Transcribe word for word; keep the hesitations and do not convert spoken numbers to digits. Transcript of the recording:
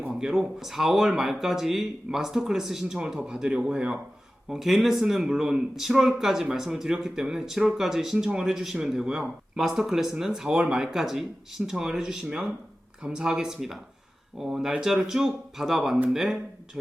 관계로 사월 말까지 마스터 클래스 신청을 더 받으려고 해요. 어, 개인 레슨은 물론 칠월까지 말씀을 드렸기 때문에 칠월까지 신청을 해주시면 되고요. 마스터 클래스는 사월 말까지 신청을 해주시면 감사하겠습니다. 어, 날짜를 쭉 받아봤는데 저희